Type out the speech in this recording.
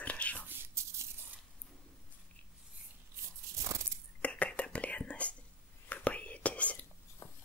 Хорошо. Какая-то бледность. Вы боитесь?